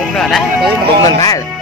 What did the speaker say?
Bung anŭn đah.